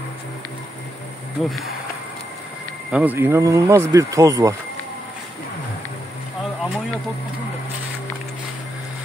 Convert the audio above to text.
Öf. Yalnız inanılmaz bir toz var. Abi amonya kokmasın da.